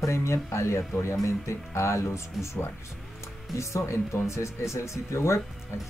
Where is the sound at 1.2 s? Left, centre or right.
Left.